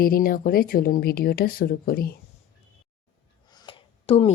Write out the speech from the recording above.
দেরি না করে চলুন ভিডিওটা শুরু করি। তুমি।